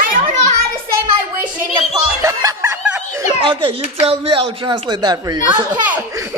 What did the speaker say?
I don't know how to say my wish in Nepali. Okay, you tell me, I'll translate that for you. Okay.